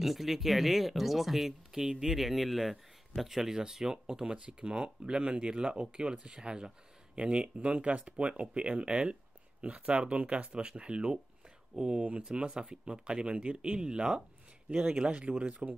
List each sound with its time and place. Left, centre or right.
0.0 s speech: centre; by 12.4 s right
12.4 s speech: centre
15.1 s speech: right